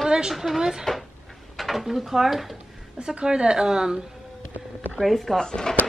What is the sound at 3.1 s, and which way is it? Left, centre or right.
Speech, right.